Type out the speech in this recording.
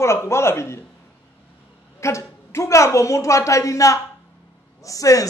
Kubalabirira. Kati tugamba omuntu atalina sense.